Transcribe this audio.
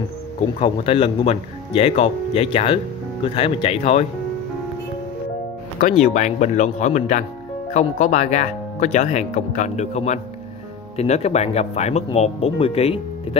Cũng không có tới lưng của mình, dễ cột, dễ chở, cứ thế mà chạy thôi. Có nhiều bạn bình luận hỏi mình rằng không có ba ga có chở hàng cồng kềnh được không anh? Thì nếu các bạn gặp phải mức 1 40 kg thì tới.